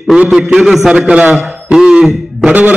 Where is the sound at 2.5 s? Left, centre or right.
Right.